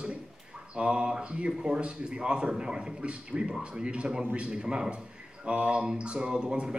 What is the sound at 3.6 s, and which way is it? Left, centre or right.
Speech, right.